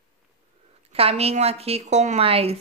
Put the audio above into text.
Caminho aqui com mais.